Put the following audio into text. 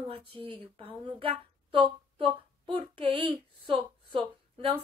Atire o pau no gato, to, porque isso, so. Não.